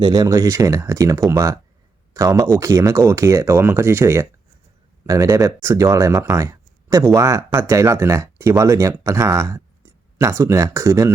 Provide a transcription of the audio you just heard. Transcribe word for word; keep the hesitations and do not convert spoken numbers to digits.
เนื้อเรื่องมันก็เฉยๆนะจริงนะผมว่า ถามว่าโอเคมันก็โอเคแต่ว่ามันก็เฉยๆอะ มันไม่ได้แบบสุดยอดอะไรมากมาย แต่ผมว่าปัจจัยหลักเลยนะที่ว่าเรื่องนี้ปัญหา หนักสุดเนี่ยนะคือเรื่อง